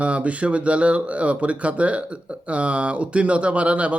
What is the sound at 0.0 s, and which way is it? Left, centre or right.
Speech, right.